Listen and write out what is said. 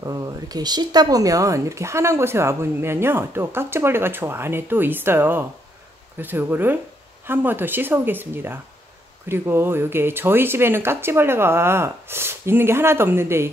이렇게 씻다 보면 이렇게 하는 곳에 와보면요, 또 깍지벌레가 저 안에 또 있어요. 그래서 요거를 한 번 더 씻어 오겠습니다. 그리고 요게 저희 집에는 깍지벌레가 있는 게 하나도 없는데.